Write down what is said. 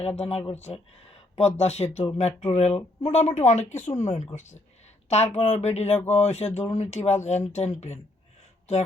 দানা করছে, পদ্মা সেতু, মেট্রো রেল, মোটামুটি অনেক কিছু উন্নয়ন করছে। তারপরে বেডিরা কয় সে দুর্নীতিবাজ, N তেন পেন। তো।